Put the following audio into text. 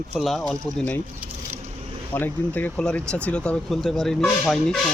খোলা অল্প দিনেই, অনেক দিন থেকে খোলার ইচ্ছা ছিল, তবে খুলতে পারিনি, হয়নি।